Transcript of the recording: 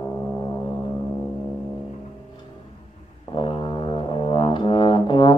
(no speech)